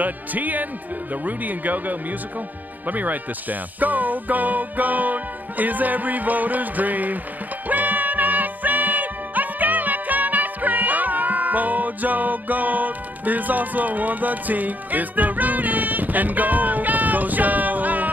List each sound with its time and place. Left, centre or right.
0.0 s speech: right
7.6 s music: right